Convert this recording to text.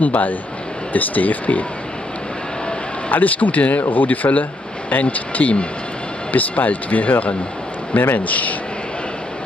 Ball des DFB. Alles Gute, Rudi Völler and Team. Bis bald, wir hören. Mehr Mensch.